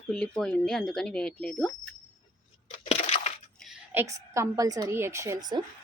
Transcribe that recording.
కుళ్ళిపోయింది, అందుకని వేయట్లేదు. Eggs compulsory, egg shells.